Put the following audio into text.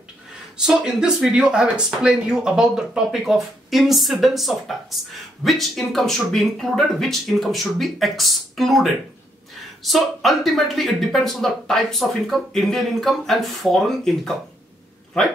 So in this video, I have explained you about the topic of incidence of tax, which income should be included, which income should be excluded. So ultimately, it depends on the types of income, Indian income and foreign income, right?